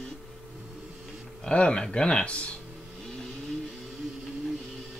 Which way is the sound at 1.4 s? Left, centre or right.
Centre.